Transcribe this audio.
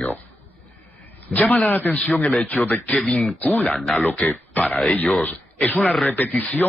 Llama la atención el hecho de que vinculan a lo que, para ellos, es una repetición.